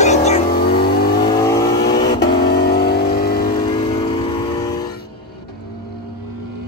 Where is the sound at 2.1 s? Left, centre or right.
Left.